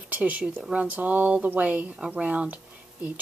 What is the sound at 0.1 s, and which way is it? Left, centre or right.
Speech, right.